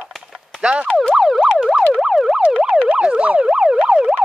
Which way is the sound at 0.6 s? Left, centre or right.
Right.